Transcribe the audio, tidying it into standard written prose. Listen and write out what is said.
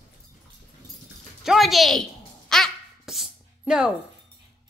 Georgie! Ah! Psst, no.